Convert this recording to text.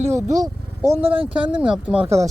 Geliyordu. Onu da ben kendim yaptım arkadaşlar.